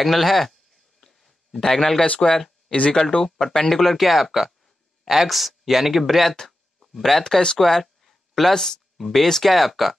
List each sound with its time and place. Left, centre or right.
0.0 s speech: centre
1.0 s a sound: centre
2.9 s speech: left; by 7.2 s centre
7.2 s speech: centre
7.5 s a sound: centre
8.5 s speech: centre
8.9 s speech: centre